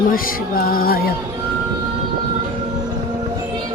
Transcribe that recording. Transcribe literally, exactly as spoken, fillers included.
নমঃ শিবায়।